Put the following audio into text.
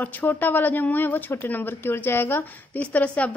और छोटा वाला जो मुँह है वो छोटे नंबर की ओर जाएगा। तो इस तरह से आप।